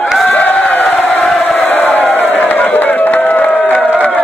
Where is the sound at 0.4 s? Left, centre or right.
Left.